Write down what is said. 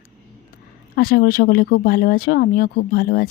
আশা করি সকলে খুব ভালো আছো, আমিও খুব ভালো আছি।